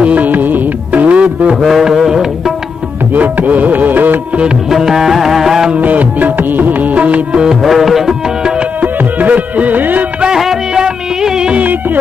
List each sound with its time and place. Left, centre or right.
0.0 s music: right
0.3 s music: right
1.0 s music: right
1.6 s music: centre
3.2 s music: right
4.6 s music: centre
5.8 s music: right
7.6 s music: centre
8.8 s music: right
10.3 s music: centre
11.5 s music: right